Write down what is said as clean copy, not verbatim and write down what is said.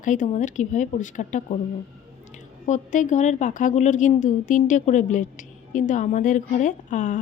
দেখাই তোমাদের কীভাবে পরিষ্কারটা করব। প্রত্যেক ঘরের পাখাগুলোর কিন্তু তিনটে করে ব্লেড, কিন্তু আমাদের ঘরে।